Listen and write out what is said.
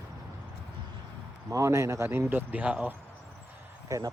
Mao na nakanindot diha oh. Kay.